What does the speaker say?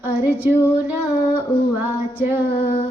Arjun ઉવાચ.